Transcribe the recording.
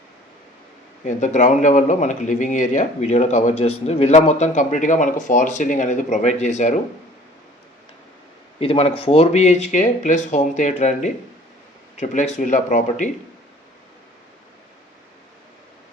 ఎంత గ్రౌండ్ లెవెల్లో మనకు లివింగ్ ఏరియా వీడియోలో కవర్ చేస్తుంది. విల్లా మొత్తం కంప్లీట్గా మనకు ఫాల్ సీలింగ్ అనేది ప్రొవైడ్ చేశారు. ఇది మనకు 4 BHK plus home theatre అండి. Triplex villa property.